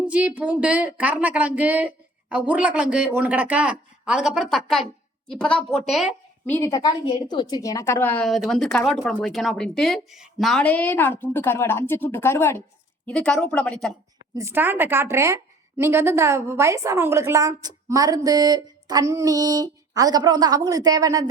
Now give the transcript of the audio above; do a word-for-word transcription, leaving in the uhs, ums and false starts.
இஞ்சி பூண்டு கருணக்கிழங்கு உருளைக்கிழங்கு ஒன்று கிடக்கா, அதுக்கப்புறம் தக்காளி இப்போ தான் போட்டேன். மீதி தக்காளி இங்கே எடுத்து வச்சுருக்கேன். ஏன்னா கருவா இது வந்து கருவாட்டு குழம்பு வைக்கணும் அப்படின்ட்டு. நாலே நாலு துண்டு கருவாடு, அஞ்சு துண்டு கருவாடு. இது கருவேப்பிலை மல்லித்தழை. இந்த ஸ்டாண்டை காட்டுறேன். நீங்கள் வந்து இந்த வயசானவங்களுக்கெல்லாம் மருந்து, தண்ணி, அதுக்கப்புறம் வந்து அவங்களுக்கு தேவையான.